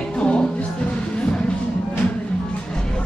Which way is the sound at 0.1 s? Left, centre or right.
Left.